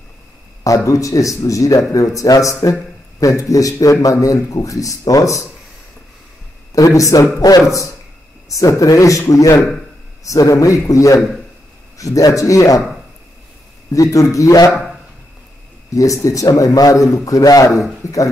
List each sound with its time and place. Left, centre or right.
0.7 s speech: left
6.7 s speech: left
8.5 s speech: left
13.9 s speech: left
15.9 s speech: left